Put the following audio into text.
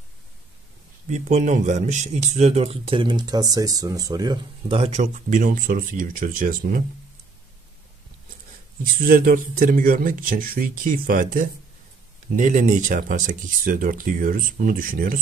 Bir polinom vermiş. X üzeri 4'lü terimin katsayısını soruyor. Daha çok binom sorusu gibi çözeceğiz bunu. X üzeri 4'lü terimi görmek için şu iki ifade neyle neyi çarparsak x üzeri 4'lü yiyoruz. Bunu düşünüyoruz.